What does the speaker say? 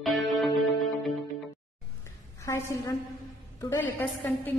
Hi children, today let us continue.